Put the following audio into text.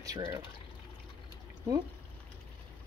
Through. Whoop.